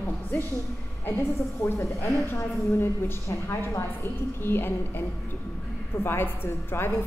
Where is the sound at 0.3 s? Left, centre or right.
Left.